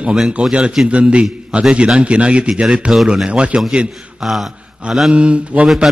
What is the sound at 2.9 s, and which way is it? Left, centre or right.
Speech, centre.